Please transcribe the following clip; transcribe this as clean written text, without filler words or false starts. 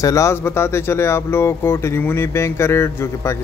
Last बताते चले आप लोगों को टेलीमोनी बैंक का रेट जो कि।